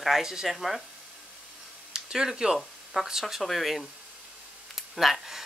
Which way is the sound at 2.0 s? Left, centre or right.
Centre.